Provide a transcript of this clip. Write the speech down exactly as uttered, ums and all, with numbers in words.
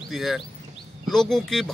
है। लोगों की।